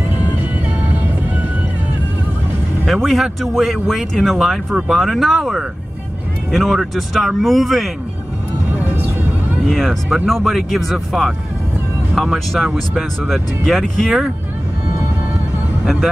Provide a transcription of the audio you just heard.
And we had to wait in a line for about an hour in order to start moving. Yes, but nobody gives a fuck how much time we spend so that to get here. And